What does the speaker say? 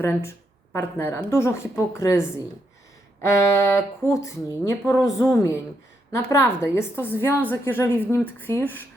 Wręcz partnera. Dużo hipokryzji, kłótni, nieporozumień. Naprawdę, jest to związek, jeżeli w nim tkwisz,